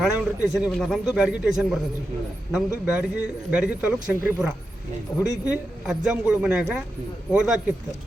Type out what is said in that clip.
ರಾಣೆಬೆನ್ನೂರು ಸ್ಟೇಷನಿಗೆ ಬಂದ. ನಮ್ಮದು ಬ್ಯಾಡಗಿ ಸ್ಟೇಷನ್ ಬರ್ತೈತಿ ರೀ. ನಮ್ಮದು ಬ್ಯಾಡಗಿ ತಾಲೂಕು ಶಂಕರಿಪುರ. ಹುಡುಗಿ ಅಜ್ಜಮ್ಗಳ ಮನ್ಯಾಗ ಓದಾಕಿತ್ತು.